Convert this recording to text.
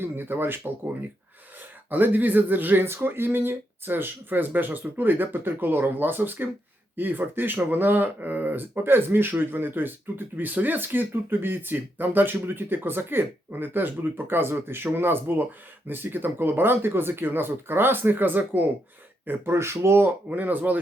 Не товариш полковник. Але дивізія Дзержинського імені, це ж ФСБшна структура, йде по триколорам власовським. І фактично вона опять змішують вони, тобто тут і тобі совєтські, тут тобі і ці. Там далі будуть іти козаки, вони теж будуть показувати, що у нас було не стільки там колаборанти козаки, у нас от красных казаков пройшло, вони назвали.